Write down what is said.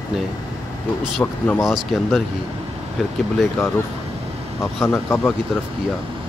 ने जो उस वक्त नमाज के अंदर ही फिर किबले का रुख आप खाना काबा की तरफ किया।